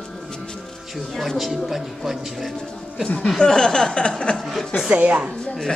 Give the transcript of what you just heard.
去关起，把你关起来了。谁呀？